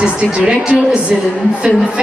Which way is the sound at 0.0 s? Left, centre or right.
Right.